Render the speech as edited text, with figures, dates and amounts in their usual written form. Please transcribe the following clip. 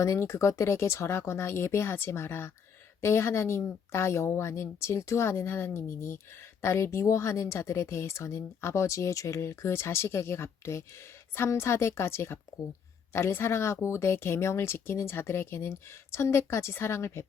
너는 그것들에게 절하거나 예배하지 마라. 내 하나님 나 여호와는 질투하는 하나님이니 나를 미워하는 자들에 대해서는 아버지의 죄를 그 자식에게 갚되 3, 4대까지 갚고 나를 사랑하고 내 계명을 지키는 자들에게는 천대까지 사랑을 베푸.